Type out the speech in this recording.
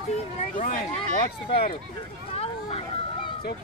Brian, watch the batter. It's okay.